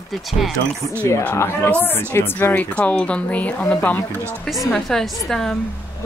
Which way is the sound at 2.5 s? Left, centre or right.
Left.